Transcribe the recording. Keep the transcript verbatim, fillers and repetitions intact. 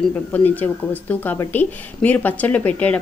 పెంపొందించే ఒక వస్తువు కాబట్టి మీరు పచ్చళ్ళు పెట్టేటప్పుడు.